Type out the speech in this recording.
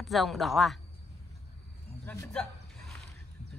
Rồng đỏ à? Đang tức giận.